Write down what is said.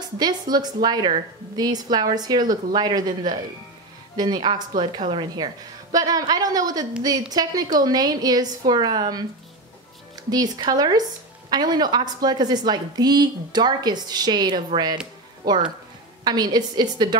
This looks lighter. These flowers here look lighter than the oxblood color in here. But I don't know what the technical name is for these colors. I only know oxblood because it's like the darkest shade of red, or I mean, it's the